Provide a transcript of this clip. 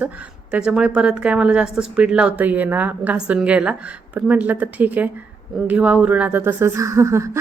त्याच्यामुळे परत काय मला जास्त स्पीड लावता येईना घासून घ्यायला. पण म्हटलं तर ठीक आहे, घेऊ आवरून आता तसंच.